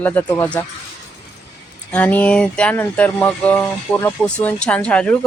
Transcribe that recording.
जातो माझा. आणि त्यानंतर मग पूर्ण पुसून छान झाडझूड.